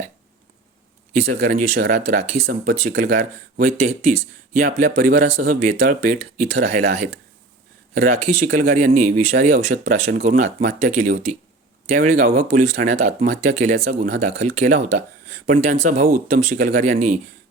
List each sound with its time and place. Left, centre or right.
1.1 s speech: right
8.4 s speech: right